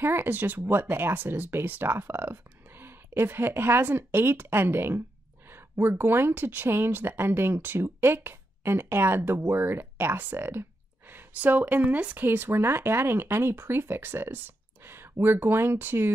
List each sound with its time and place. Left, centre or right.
0.0 s speech: right